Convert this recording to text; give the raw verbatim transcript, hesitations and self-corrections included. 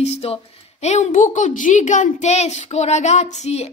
Visto? È un buco gigantesco, ragazzi.